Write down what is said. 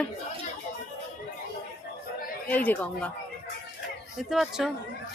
এই যে গঙ্গা দেখতে পাচ্ছ?